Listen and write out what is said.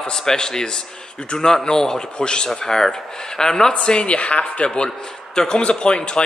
Especially is you do not know how to push yourself hard. And I'm not saying you have to, but there comes a point in time.